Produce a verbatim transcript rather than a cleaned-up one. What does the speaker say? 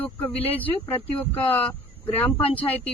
ఒక్క విలేజ్, ప్రతి ఒక్క గ్రామ పంచాయతీ.